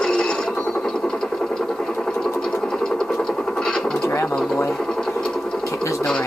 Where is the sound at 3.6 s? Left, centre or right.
Centre.